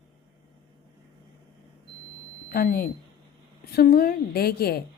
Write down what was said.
아니 24개.